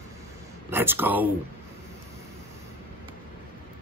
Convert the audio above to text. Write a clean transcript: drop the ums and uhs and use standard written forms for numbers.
Let's go.